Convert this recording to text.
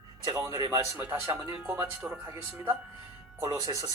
제가 오늘의 말씀을 다시 한번 읽고 마치도록 하겠습니다. 골로새서.